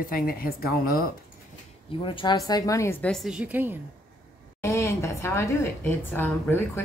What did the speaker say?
Everything that has gone up, you want to try to save money as best as you can. And that's how I do it. It's really quick.